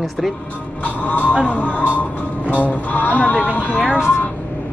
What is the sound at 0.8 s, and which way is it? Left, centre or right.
Music, left.